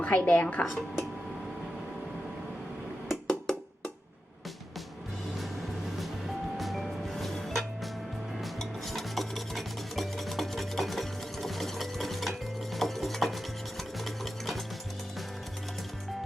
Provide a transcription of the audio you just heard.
ไข่แดงค่ะ